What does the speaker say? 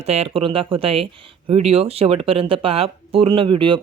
तयार करून दाखवत आहे. व्हिडिओ शेवटपर्यंत पहा, पूर्ण व्हिडिओ.